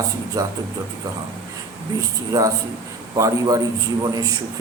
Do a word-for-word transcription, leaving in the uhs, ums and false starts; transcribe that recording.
রাশি জাতক জাতিকা হন। বৃশ্চিক রাশি পারিবারিক জীবনের সুখে।